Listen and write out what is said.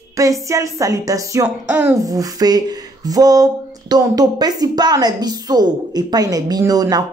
Spéciale salutation on vous fait vos donc topesi part na biso epai na bino na.